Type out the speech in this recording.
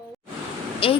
এই।